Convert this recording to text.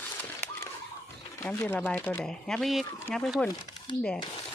แอมสิระบายตัวใด ยับไปอีก ยับไปพุ้น มันแดด